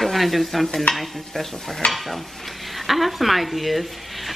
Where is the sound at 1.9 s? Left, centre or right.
Centre.